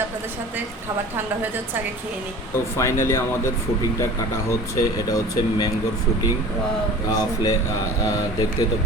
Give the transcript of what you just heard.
আপনাদের সাথে। খাবার ঠান্ডা হয়ে যাচ্ছে, আগে খেয়ে নিই। তো ফাইনালি আমাদের ফুটিংটা কাটা হচ্ছে। এটা হচ্ছে ম্যাঙ্গোর ফুটিং। দেখতে তো।